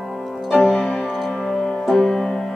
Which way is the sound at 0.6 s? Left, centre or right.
Centre.